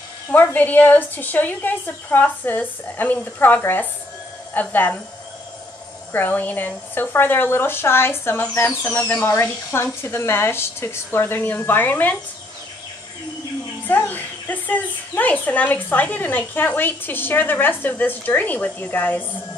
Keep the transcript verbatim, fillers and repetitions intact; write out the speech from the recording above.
More videos to show you guys the process, I mean the progress of them growing. And so far they're a little shy, some of them, some of them already clung to the mesh to explore their new environment. So this is nice, and I'm excited, and I can't wait to share the rest of this journey with you guys.